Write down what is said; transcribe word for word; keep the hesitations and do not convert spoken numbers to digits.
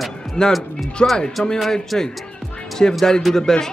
Now try it. Tell me how it tastes. See if Daddy do the best.